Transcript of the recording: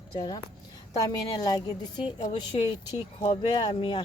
চারা। তো আমি এনে লাগিয়ে দিছি, অবশ্যই ঠিক হবে আমি।